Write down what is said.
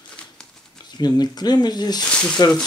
Сменные клеммы здесь, мне кажется.